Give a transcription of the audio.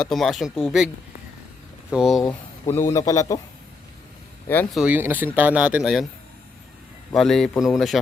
Tumaas yung tubig. So puno na pala to. Ayan, so yung inasintahan natin, ayun. Bale puno na siya.